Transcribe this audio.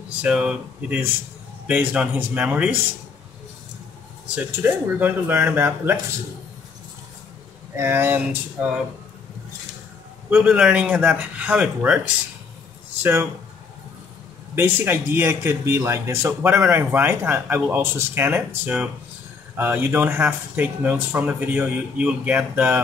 So it is based on his memories. So today we're going to learn about electricity. And we'll be learning that how it works. So basic idea could be like this. So whatever I write, I will also scan it. So you don't have to take notes from the video. You will get the